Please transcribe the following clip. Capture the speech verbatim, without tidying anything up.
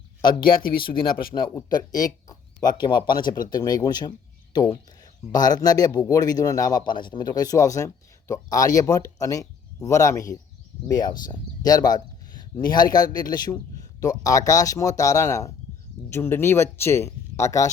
અગિયારથી વીસ સુધીના પ્રશ્ન ઉત્તર એક વાક્યમાં આપવાના છે, પ્રત્યેકનો એક ગુણ છે. તો ભારતના બે ભૂગોળવિદોના નામ આપવાના છે. તો મિત્રો, કઈ શું આવશે? તો આર્યભટ્ટ અને વરાહમિહિર, બે આવશે. ત્યારબાદ નિહારિકા એટલે શું? તો આકાશમાં તારાના ઝુંડની વચ્ચે આકાશ.